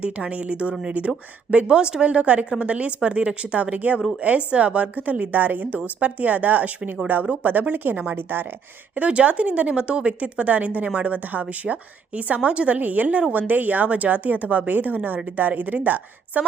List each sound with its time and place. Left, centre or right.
0.0 s a woman's voice: right
9.0 s a woman's voice: right